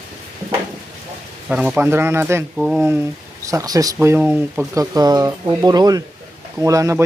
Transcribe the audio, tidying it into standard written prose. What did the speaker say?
Para mapaandar na natin kung success ba yung pagkaka-overhaul. Kung wala na ba.